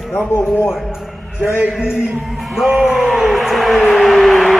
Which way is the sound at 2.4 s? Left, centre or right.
Centre.